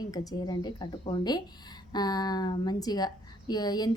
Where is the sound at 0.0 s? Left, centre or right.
Centre.